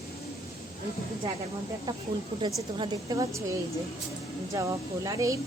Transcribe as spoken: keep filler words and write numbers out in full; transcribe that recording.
এইটুকু জায়গার মধ্যে একটা ফুল ফুটেছে, তোমরা দেখতে পাচ্ছ, এই যে জবা ফুল। আর এই।